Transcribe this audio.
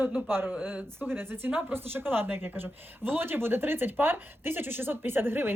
Одну пару. Слухайте, це ціна просто шоколадна, як я кажу. В лоті буде 30 пар, 1650 гривень.